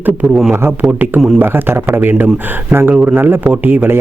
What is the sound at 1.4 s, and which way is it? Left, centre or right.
Speech, right.